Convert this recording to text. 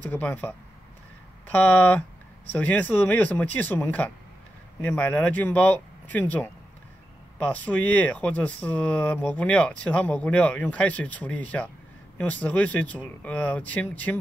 这个办法。它首先是没有什么技术门槛，你买来了菌包、菌种，把树叶或者是蘑菇料、其他蘑菇料用开水处理一下，用石灰水煮，清。